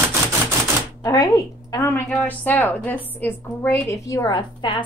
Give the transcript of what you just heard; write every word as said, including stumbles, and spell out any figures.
All right. Oh my gosh. So this is great if you are a fast